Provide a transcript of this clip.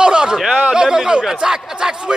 Arthur! Go, go, Ja, nemlig, go! Lukas. Attack, attack, sweep!